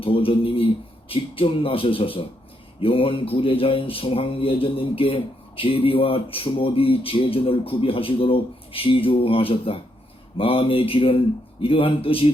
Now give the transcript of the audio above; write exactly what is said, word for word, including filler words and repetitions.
도조님이 직접 나서셔서 영혼 구제자인 성황예전님께 제비와 추모비 제전을 구비하시도록 시주하셨다. 마음의 길은 이러한 뜻이.